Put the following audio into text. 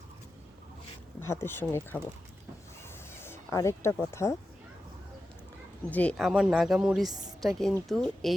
ভাতের সঙ্গে খাবো। আরেকটা কথা, যে আমার নাগামরিচটা কিন্তু এই